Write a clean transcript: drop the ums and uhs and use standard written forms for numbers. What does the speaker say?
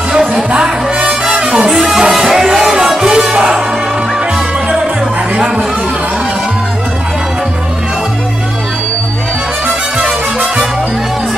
¡Y la tumba! Arriba, Huentitán.